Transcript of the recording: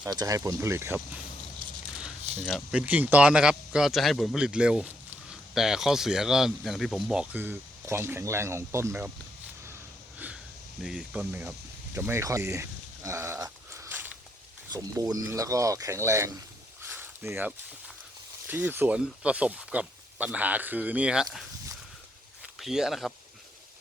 เราจะให้ผลผลิตครับ นี่ครับเป็นกิ่งตอนนะครับ ก็จะให้ผลผลิตเร็ว แต่ข้อเสียก็อย่างที่ผมบอกคือความแข็งแรงของต้นนะครับ นี่อีกต้นหนึ่งครับ จะไม่ค่อย สมบูรณ์แล้วก็แข็งแรง นี่ครับ ที่สวนประสบกับปัญหาคือนี่ฮะ เพี้ยนะครับ